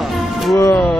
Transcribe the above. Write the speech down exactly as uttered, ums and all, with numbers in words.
우와.